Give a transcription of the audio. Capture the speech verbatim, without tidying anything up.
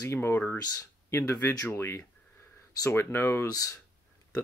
Z motors individually, so it knows that